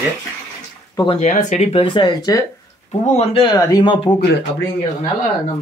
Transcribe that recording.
இப்போ கொஞ்சம் ஏன்னா செடி பெருசாகிடுச்சு, பூவும் வந்து அதிகமாக பூக்குது அப்படிங்கிறதுனால நம்ம.